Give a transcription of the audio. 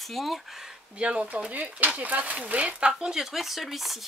Signe, bien entendu, et j'ai pas trouvé. Par contre, j'ai trouvé celui-ci.